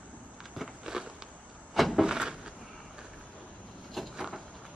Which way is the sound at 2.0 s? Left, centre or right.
Centre.